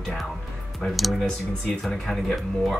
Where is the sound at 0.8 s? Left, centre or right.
Left.